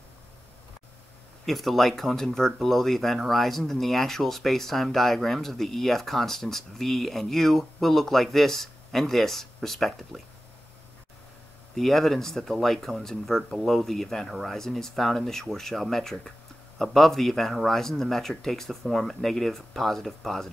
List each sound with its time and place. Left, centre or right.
1.4 s speech: centre
11.7 s speech: centre